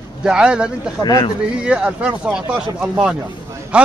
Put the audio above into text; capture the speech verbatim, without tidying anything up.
دعاية للانتخابات اللي هي ألفين وسبعتاشر بألمانيا.